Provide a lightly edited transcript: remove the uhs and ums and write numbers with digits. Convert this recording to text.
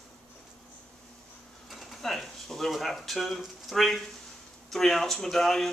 Okay, so there we have 2, 3 3-ounce medallions.